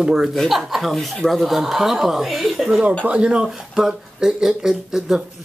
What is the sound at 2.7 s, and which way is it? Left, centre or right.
Speech, right.